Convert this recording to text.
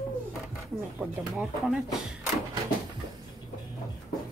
Let me put the mark on it.